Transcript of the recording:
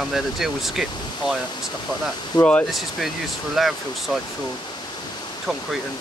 There that deal with skip hire and stuff like that. Right. So this is being used for a landfill site for concrete and